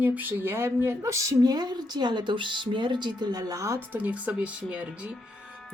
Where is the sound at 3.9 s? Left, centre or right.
Centre.